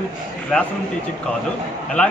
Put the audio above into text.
Class room teaching కాదు. ఎలా.